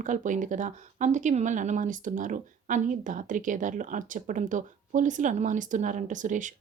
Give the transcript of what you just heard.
Call పోయింది కదా, అందుకే మిమ్మల్ని అనుమానిస్తున్నారు అని దాత్రి కేదార్లు చెప్పడంతో పోలీసులు అనుమానిస్తున్నారంట సురేష్.